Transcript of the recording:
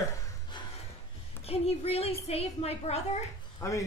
Can he really save my brother? I mean,